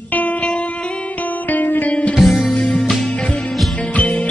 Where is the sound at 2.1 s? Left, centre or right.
Centre.